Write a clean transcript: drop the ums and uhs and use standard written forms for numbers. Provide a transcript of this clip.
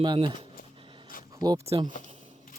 Мене хлопцям.